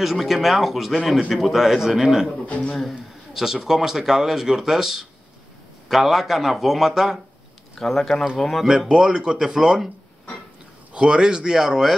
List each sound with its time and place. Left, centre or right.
0.0 s a man's voice: centre
2.4 s a man's voice: left
2.9 s a man's voice: centre
7.7 s a man's voice: centre
8.6 s speech: centre
10.9 s speech: centre